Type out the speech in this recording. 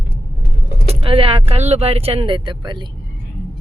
ಅದೇ ಆ ಕಲ್ಲು ಬಾರಿ ಚಂದ ಐತಪ್ಪ ಅಲ್ಲಿ.